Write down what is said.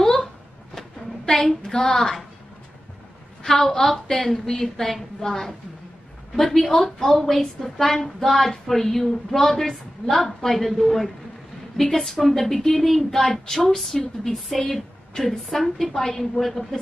Thank God. How often we thank God. But we ought always to thank God for you, brothers loved by the Lord, because from the beginning God chose you to be saved through the sanctifying work of the